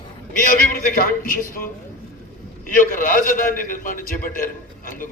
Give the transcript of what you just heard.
మీ అభివృద్ధి కాంక్షిస్తూ ఈ యొక్క రాజధాని నిర్మాణం చేపట్టారు. అందుకు.